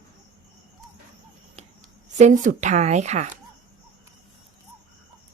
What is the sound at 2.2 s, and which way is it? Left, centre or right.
Speech, right.